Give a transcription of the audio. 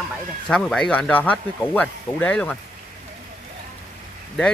67 rồi anh đo hết cái cũ anh, cũ đế luôn anh. Đế.